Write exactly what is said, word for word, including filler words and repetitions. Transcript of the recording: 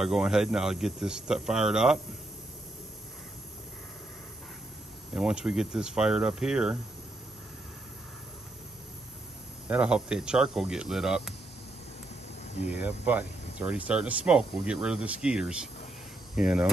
I go ahead and I'll get this fired up. And once we get this fired up here, that'll help that charcoal get lit up. Yeah, buddy, it's already starting to smoke. We'll get rid of the skeeters, you know.